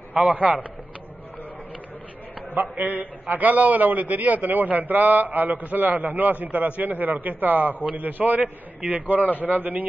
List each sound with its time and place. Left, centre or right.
0.1 s a man's voice: right
2.7 s a man's voice: right